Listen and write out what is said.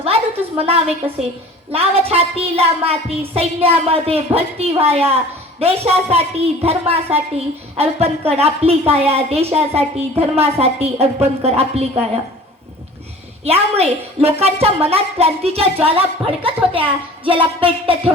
वादतच म्हणावे कसे? लाव छातीला माती, सैन्यामध्ये भरती व्हाया, देशासाठी धर्मासाठी अर्पण कर आपली काया, देशासाठी धर्मासाठी अर्पण कर आपली काया. यामुळे लोकांच्या मनात क्रांतीच्या ज्वाला भडकत होत्या, ज्याला पेटत.